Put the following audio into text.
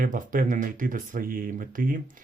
Треба впевнено йти до своєї мети.